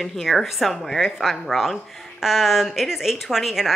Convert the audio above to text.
Here somewhere if I'm wrong. It is 8:20 and